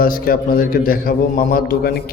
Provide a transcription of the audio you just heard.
আজকে আপনাদেরকে দেখাবো মামার দোকানে।